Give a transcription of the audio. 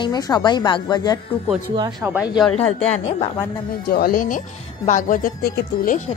টাইমে সবাই বাগবাজার টু কচুয়া সবাই জল ঢালতে আনে। বাবার নামে জল এনে বাগবাজার থেকে তুলে।